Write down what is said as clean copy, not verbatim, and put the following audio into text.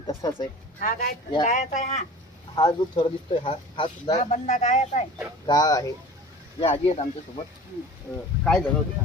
तसाच आहे. हा गाय गायाचा आहे हा. हा जो थर दिसतोय हा सुद्धा हा बंदा गायाचा आहे. गा आहे. या आजी आहेत आमच्यासोबत. काय झालं होतं?